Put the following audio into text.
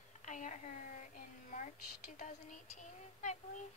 I got her in March 2018, I believe.